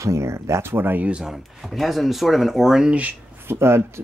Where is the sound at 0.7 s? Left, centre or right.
Right.